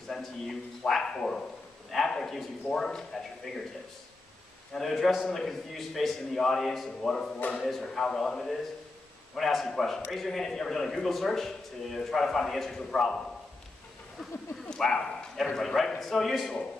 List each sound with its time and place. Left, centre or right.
0.1 s a man's voice: centre
4.7 s speech: centre
14.8 s speech: centre